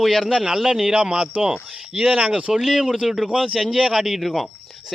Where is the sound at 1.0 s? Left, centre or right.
Right.